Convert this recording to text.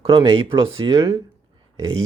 그럼 a 플러스 1, a.